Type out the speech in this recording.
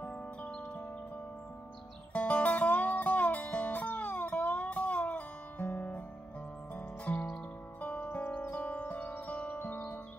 (no speech)